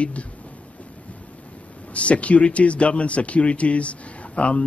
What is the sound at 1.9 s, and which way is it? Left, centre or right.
A man's voice, left.